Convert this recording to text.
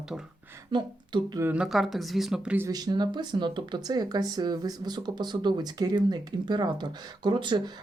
Ну, тут на картах, звісно, прізвищ не написано, тобто це якась високопосадовець, керівник, імператор. Коротше,